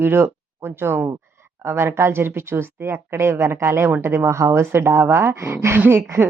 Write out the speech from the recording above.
Video కొంచెం వెనకాల జరిపి చూస్తే అక్కడే వెనకాలే ఉంటుంది మా హౌస్ డాబా. మీకు.